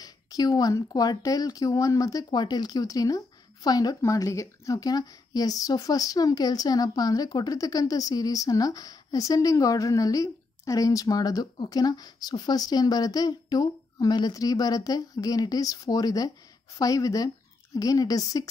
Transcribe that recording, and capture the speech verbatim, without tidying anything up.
Q one quartile Q one ಮತ್ತು quartile Q ತ್ರೀನ find out ಮಾಡಲಿಕ್ಕೆ ಓಕೆನಾ S so first ನಮ್ಮ ಕೆಲಸ ಏನಪ್ಪ ಅಂದರೆ ಕೊಟ್ಟಿರ್ತಕ್ಕಂಥ ಸೀರೀಸನ್ನು ಅಸೆಂಡಿಂಗ್ ಆರ್ಡ್ರ್ನಲ್ಲಿ ಅರೇಂಜ್ ಮಾಡೋದು ಓಕೆನಾ ಸೊ ಫಸ್ಟ್ ಏನು ಬರುತ್ತೆ ಟೂ ಆಮೇಲೆ ತ್ರೀ ಬರುತ್ತೆ again it is four ಇದೆ ಫೈವ್ ಇದೆ again it is six.